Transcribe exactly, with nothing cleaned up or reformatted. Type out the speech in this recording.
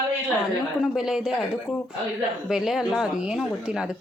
ಅನ್ನಕ್ಕೂ ಬೆಲೆ ಇದೆ, ಅದಕ್ಕೂ ಬೆಲೆ ಅಲ್ಲ, ಅದು ಏನೋ ಗೊತ್ತಿಲ್ಲ ಅದು.